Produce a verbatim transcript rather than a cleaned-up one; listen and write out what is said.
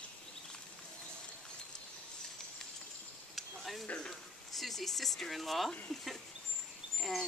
Well, I'm Susie's sister-in-law, and.